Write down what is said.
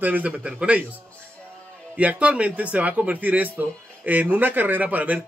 Te debes de meter con ellos. Y actualmente se va a convertir esto en una carrera para ver.